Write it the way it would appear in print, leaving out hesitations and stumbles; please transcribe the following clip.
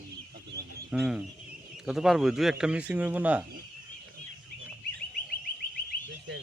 তা তো পারবো, দুই একটা মিসিং হইব না।